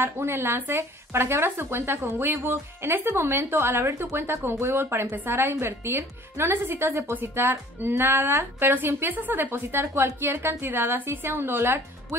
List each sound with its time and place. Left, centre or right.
0.0 s speech: right